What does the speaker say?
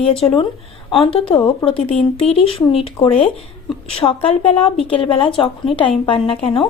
চলুন। অন্তত প্রতিদিন 30 মিনিট করে সকালবেলা, বিকেলবেলা যখনই টাইম পান না কেন।